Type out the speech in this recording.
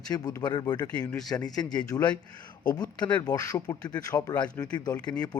বুধবারের বৈঠকে ইউনূস জানিয়েছেন যে জুলাই অভ্যুত্থানের বর্ষপূর্তিতে সব রাজনৈতিক দলকে নিয়ে।